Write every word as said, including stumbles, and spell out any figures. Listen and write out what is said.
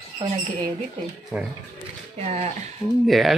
Pag nag-i-edit eh. Eh, Kaya, Hindi.